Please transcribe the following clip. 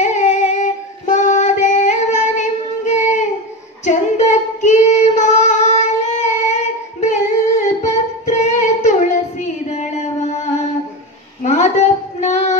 ಮಾದೇವ ನಿಮ್ಗೆ ಚಂದಕ್ಕಿ ಮಾಲೆ ಬೆಲ್ಪತ್ರೆ ತುಳಸಿದಳವ ಮಾದಪ್ಪನ.